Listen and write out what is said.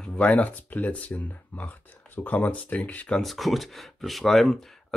Weihnachtsplätzchen macht. So kann man es, denke ich, ganz gut beschreiben.